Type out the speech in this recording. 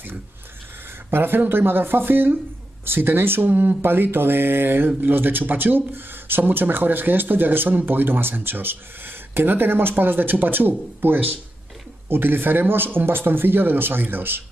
Para hacer un toimador fácil, si tenéis un palito de los de Chupa Chup, son mucho mejores que estos, ya que son un poquito más anchos. ¿Que no tenemos palos de Chupa Chup? Pues utilizaremos un bastoncillo de los oídos.